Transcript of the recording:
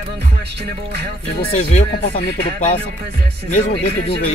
E você vê o comportamento do pássaro, mesmo dentro de um veículo.